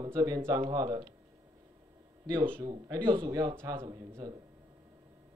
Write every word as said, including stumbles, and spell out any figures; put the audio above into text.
我们这边彰化的六十五，哎，六十五要擦什么颜色的？